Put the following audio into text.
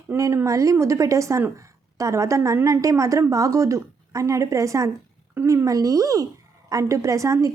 నేను మళ్ళీ ముద్దు పెట్టేస్తాను, తర్వాత నన్నంటే మాత్రం బాగోదు అన్నాడు ప్రశాంత్. మిమ్మల్ని అంటూ ప్రశాంత్ని.